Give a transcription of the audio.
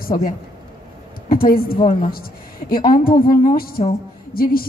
Sobie. A to jest wolność. I on tą wolnością dzieli się.